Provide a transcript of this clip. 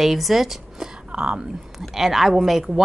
Saves it. And I will make one.